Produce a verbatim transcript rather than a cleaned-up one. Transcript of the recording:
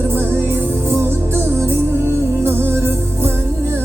പൂത്തു നിന്നൊരു മഞ്ഞ.